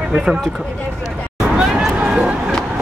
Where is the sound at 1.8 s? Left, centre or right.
Centre.